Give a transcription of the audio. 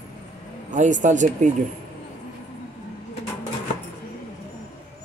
Ahí está el cepillo.